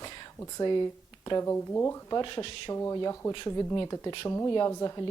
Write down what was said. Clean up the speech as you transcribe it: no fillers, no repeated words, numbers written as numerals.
У цей тревел-влог. Перше, що я хочу відмітити, чому я взагалі